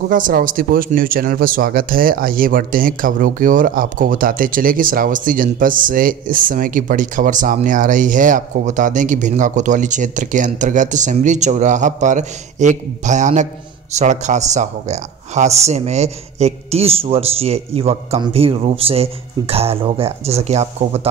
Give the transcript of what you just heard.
का Shravasti post news channel पर स्वागत है। आइए बढ़ते हैं खबरों की ओर। आपको बताते चले कि श्रावस्ती जनपद से इस समय की बड़ी खबर सामने आ रही है। आपको बता दें कि भिनगा कोतवाली क्षेत्र के अंतर्गत सेमरी चौराहा पर एक भयानक सड़क हादसा हो गया। हादसे में एक 30 वर्षीय युवक गंभीर रूप से घायल हो गया। जैसा कि आपको बता।